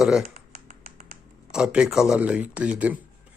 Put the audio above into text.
APK'larla yükledim.